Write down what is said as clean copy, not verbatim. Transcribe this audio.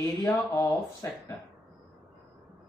Area of sector.